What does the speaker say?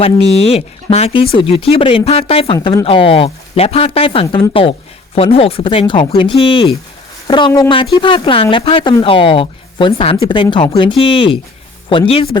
วันนี้มากที่สุดอยู่ที่บริเวณภาคใต้ฝั่งตะวันออก และภาคใต้ฝั่งตะวันตก ฝน 60%ของพื้นที่ รองลงมาที่ภาคกลางและภาคตะวันออก ฝน 30%ของพื้นที่ ฝน